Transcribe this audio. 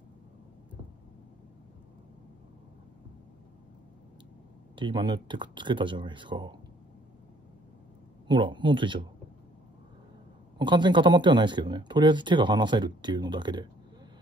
で、今塗ってくっつけたじゃないですか。ほら、もうついちゃった。完全に固まってはないですけどね。とりあえず手が離せるっていうのだけで。